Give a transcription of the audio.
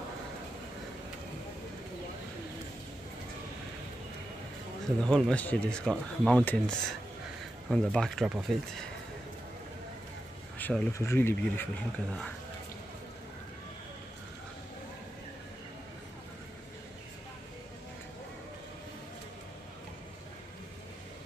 So the whole masjid has got mountains on the backdrop of it. MashaAllah, it looks really beautiful. Look at that.